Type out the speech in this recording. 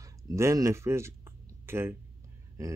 Then the fish cake.